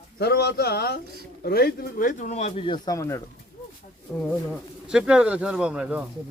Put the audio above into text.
తర్వాత రైతులకు రైతు రుణమాఫీ చేస్తామన్నాడు, చెప్పినాడు కదా చంద్రబాబు నాయుడు.